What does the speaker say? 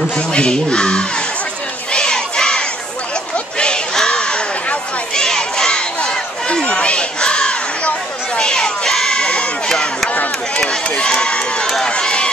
First down for the Warriors. John would come to Florida State.